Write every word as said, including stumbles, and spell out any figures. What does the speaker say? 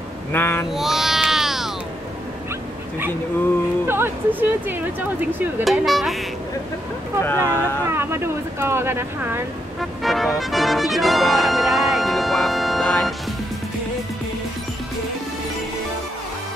นั่น ว้าว จิงจินอู โจชื่อจีนว่าโจจิงชื่อก็ได้นะ ครบแล้วนะคะ มาดูสกอร์กันนะคะ สกอร์คือ พี่ลูกว่าไม่ได้ พี่ลูกว่าได้